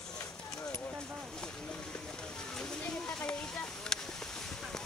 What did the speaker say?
Esta calladita.